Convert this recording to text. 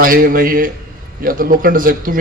आहे नाही आहे, हे आता लोखंडे साहेब तुम्ही.